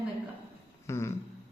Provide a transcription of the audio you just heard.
വെക്കാം.